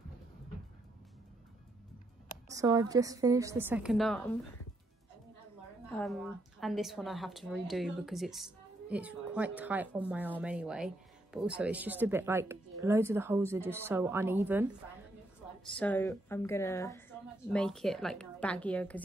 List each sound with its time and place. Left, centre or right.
2.5 s a woman's voice: centre
5.9 s speech: centre
15.7 s speech: centre